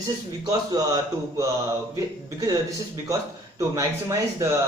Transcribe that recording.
This is because to maximize the